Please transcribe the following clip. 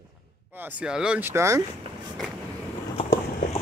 Pass here lunchtime.